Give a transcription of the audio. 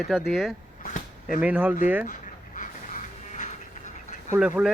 এটা দিয়ে, এই মেইন হল দিয়ে ফুলে ফুলে।